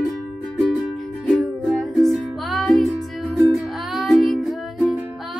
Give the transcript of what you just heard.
You ask, why do I cut my